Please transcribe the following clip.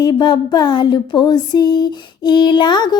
బబ్బాలు పోసి ఈలాగు.